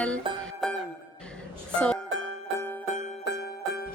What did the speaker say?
So.